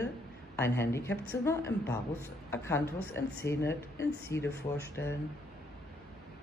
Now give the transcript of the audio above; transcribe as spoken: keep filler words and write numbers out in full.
Ein Handicapzimmer im Barus Akanthus in Zenit in Side vorstellen.